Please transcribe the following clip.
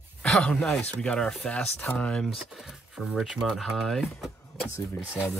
Oh, nice. We got our fast times from Richmont High. Let's see if we can slide this.